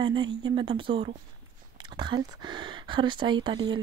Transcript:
أنا هي مدام زورو. دخلت خرجت، عيط عليا.